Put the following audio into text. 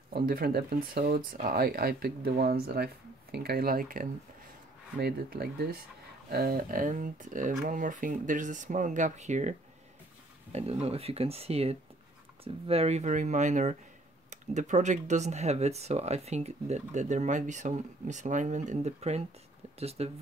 On different episodes. I picked the ones that I think I like and made it like this. And one more thing, there's a small gap here. I don't know if you can see it. It's very, very minor. The project doesn't have it, so I think that there might be some misalignment in the print, just a